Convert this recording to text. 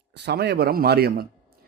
Samayapuram Mariamman.